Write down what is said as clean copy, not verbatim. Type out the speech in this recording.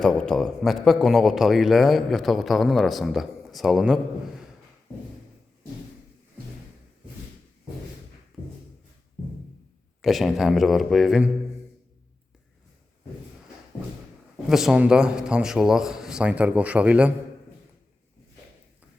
Yataq otağı. Mətbəx qonaq otağı ilə yataq otağının arasında salınıb. Qəşəng təmiri var bu evin. Və sonda tanış olaq sanitar qovşağı ilə.